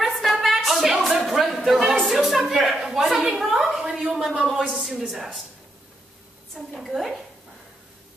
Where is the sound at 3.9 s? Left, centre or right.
Centre.